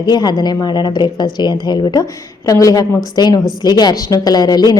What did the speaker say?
ಅದನ್ನೇ ಮಾಡೋಣ ಬ್ರೇಕ್ಫಾಸ್ಟಿಗೆ ಅಂತ ಹೇಳ್ಬಿಟ್ಟು ರಂಗೋಲಿ ಹಾಕಿ ಮುಗಿಸ್ದೆ. ಇನ್ನು ಹೊಸ್ಲಿಗೆ ಅರಿಶಿನ ಕಲರಲ್ಲಿ.